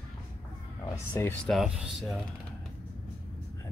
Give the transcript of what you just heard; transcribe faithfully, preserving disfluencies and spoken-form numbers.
I safe stuff, so.